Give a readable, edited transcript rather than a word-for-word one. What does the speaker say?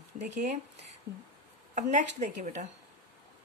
देखिए अब नेक्स्ट देखिए बेटा।